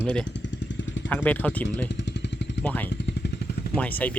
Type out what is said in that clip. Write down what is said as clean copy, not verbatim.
เลยเด้ หักเบ็ดเขาถิ่มเลย บ่ให้ใส่เบ็